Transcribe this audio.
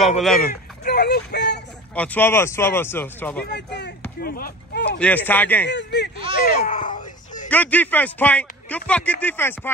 12-11. No look pass. Oh, 12 us, 12 us, 12 up. Right there. Yes, tie game. Good defense, Pint. Good fucking defense, Pint.